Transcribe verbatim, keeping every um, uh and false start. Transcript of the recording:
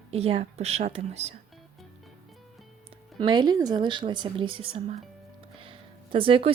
Я пишатимуся. Мейлін залишилася в лісі сама. Та за якусь